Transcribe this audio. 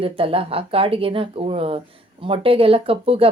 ಇರುತ್ತಲ್ಲ, ಆ ಕಾಡಿಗೆನ ಮೊಟ್ಟೆಗೆಲ್ಲ ಕಪ್ಪುಗ.